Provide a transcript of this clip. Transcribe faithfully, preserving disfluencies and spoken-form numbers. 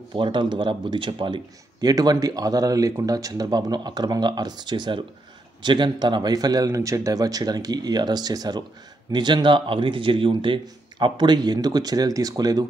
పోరాటాల ద్వారా బుద్ధి చెప్పాలి. ఎటువంటి ఆధారాలు లేకుండా చంద్రబాబును అక్రమంగా అరెస్టు చేశారు. జగన్ తన వైఫల్యాల నుంచే డైవర్ట్ చేయడానికి ఈ అరెస్ట్ చేశారు. నిజంగా అవినీతి జరిగి ఉంటే అప్పుడే ఎందుకు చర్యలు తీసుకోలేదు?